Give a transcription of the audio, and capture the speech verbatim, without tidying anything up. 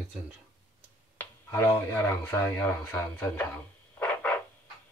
正常。Hello，幺两三幺两三，正常。